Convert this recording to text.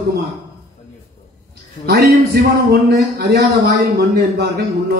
குமார். அரியும் சிவனும் ஒண்ணு, அறியாத வாயில் மண் என்பார்கள் முன்னோர்.